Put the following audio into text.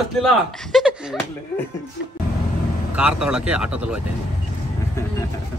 Car ತಗೊಳಕ್ಕೆ ಆಟೋದಲ್ಲಿ ಹೋಯ್ತಾ ಇದ್ದೀನಿ.